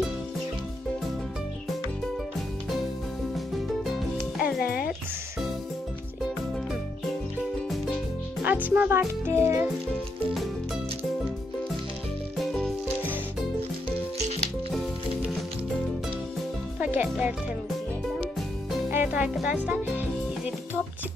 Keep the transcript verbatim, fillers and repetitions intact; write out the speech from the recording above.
Evet. Açma vakti. Paketleri temizleyelim. Evet arkadaşlar, bize bir top çıktı.